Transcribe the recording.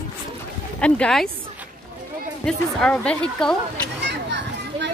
And guys, this is our vehicle.